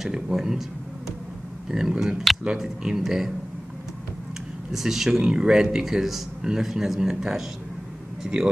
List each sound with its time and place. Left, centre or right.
0.0 s speech: centre
1.7 s speech: centre
4.6 s speech: centre